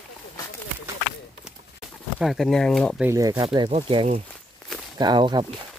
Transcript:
พากันย่างเลาะไปเรื่อยครับ ได้พอแกงก็เอาครับ